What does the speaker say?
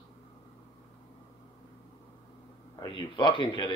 Are you fucking kidding?